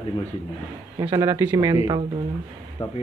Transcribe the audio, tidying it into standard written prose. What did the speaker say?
Limousin. Yang sana tadi si mental tuh. Tapi.